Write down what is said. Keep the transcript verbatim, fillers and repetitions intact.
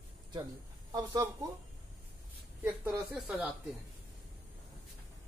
चलिए अब सबको एक तरह से सजाते हैं।